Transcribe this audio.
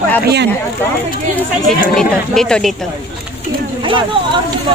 Ayan. Dito, dito, dito, dito.